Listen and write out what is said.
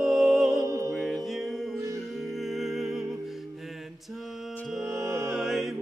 With you and time.